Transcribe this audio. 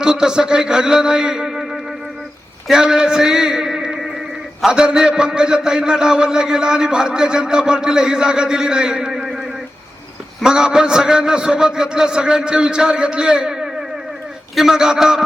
तसं काही घडलं नाही. त्यावेळेसही आदरणीय पंकजाताईंना डावललं गेलं आणि भारतीय जनता पार्टीला ही जागा दिली नाही. मग आपण सगळ्यांना सोबत घेतलं, सगळ्यांचे विचार घेतले की मग आता.